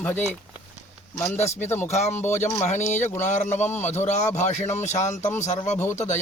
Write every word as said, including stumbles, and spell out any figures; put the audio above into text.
భజే. మందస్మిత ముఖాంబోజం మహనీయ గుణార్ణవం మధురాభాషిణం శాంతం సర్వభూత.